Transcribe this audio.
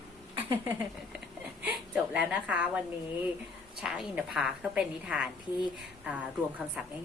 จบแล้วนะคะวันนี้ Shark in the Park ก็เป็นนิทานที่รวมคำศัพท์